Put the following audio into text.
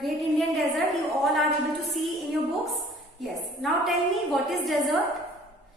Great Indian Desert, you all are able to see in your books. Yes. Now tell me, what is desert?